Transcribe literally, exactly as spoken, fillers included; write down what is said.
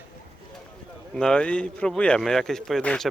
No i próbujemy jakieś pojedyncze.